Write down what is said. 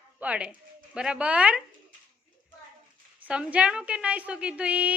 પડે. બરાબર? સમજાણું કે નહીં શું કીધું ઈ?